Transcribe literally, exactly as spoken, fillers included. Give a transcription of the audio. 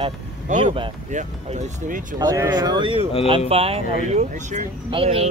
Matt. Oh, yeah. Nice to meet you. Hello. How are you? Hello. I'm fine. How are you? Nice shirt. Hello.